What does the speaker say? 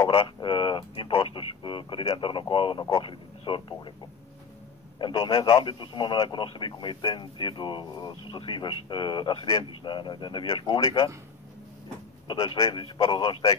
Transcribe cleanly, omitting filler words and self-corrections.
Cobrar impostos que devem entrar no cofre do Tesouro Público. Então, nesse âmbito, de uma maneira que nós sabemos como tem tido sucessivos acidentes na vias públicas, muitas vezes por razões técnicas.